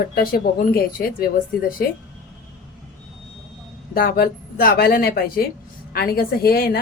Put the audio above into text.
घट्ट असे बघून घ्यायचे आहेत व्यवस्थित, असे दाबायला नाही पाहिजे. आणि कसं हे आहे ना.